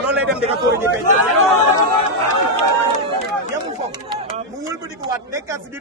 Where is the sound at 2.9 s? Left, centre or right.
Left.